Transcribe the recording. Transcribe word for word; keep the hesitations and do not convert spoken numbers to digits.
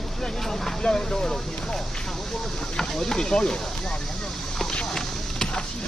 我就给烧油。